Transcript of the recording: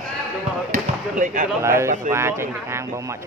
លេខ ឥឡូវសេវាចេញពីខាងបងម៉ាក់។